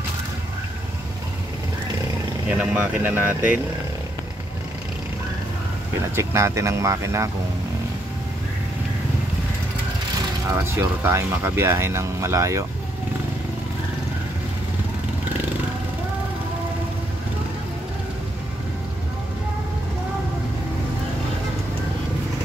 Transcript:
Yan ang makina natin. Pina-check natin ang makina kung para sure tayo makabiyahe ng malayo.